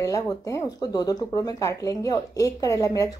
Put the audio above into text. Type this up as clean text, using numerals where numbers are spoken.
करेला होते हैं उसको दो दो टुकड़ों में काट लेंगे और एक करेला मेरा।